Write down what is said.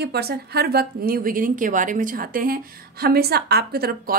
Person हर वक्त new beginning के बारे में चाहते हैं, हमेशा आपकी तरफ कॉल।